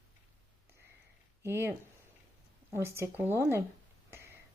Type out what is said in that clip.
І ось ці кулони.